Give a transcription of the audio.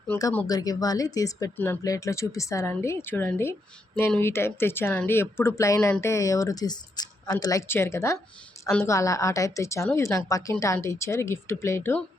ఇంకా ముగ్గురికి ఇవ్వాలి, తీసి పెట్టిన ప్లేట్లో చూపిస్తారండి. చూడండి, నేను ఈ టైప్ తెచ్చానండి. ఎప్పుడు ప్లెయిన్ అంటే ఎవరు అంత లైక్ చేయరు కదా, అందుకు అలా ఆ టైప్ తెచ్చాను. ఇది నాకు పక్కింటి ఆంటీ ఇచ్చారు గిఫ్ట్ ప్లేటు.